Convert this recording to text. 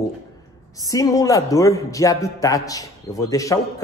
Simulador de habitat. Eu vou deixar o